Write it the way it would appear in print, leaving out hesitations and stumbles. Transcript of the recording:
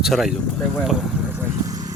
ચરાઈ.